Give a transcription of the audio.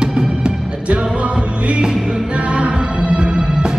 I don't wanna leave her now.